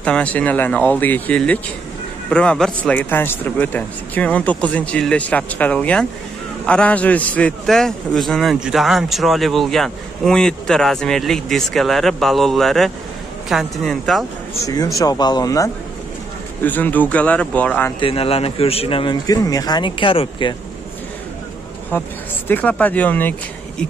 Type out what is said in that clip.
Avtomashinalarni oldiga keldik. Birma-bir sizlarga tanishtirib o'tamiz. 2019-yilda ishlab chiqarilgan, оранжевый цвет da, o'zini juda ham chiroyli bo'lgan 17 razmerlik diskalari, balonlari Continental, shu yumshoq balondan, o'zini дуга lari bor, antennalarni ko'rishingiz mumkin, mexanik коробка. Hop, стеклоподъемник.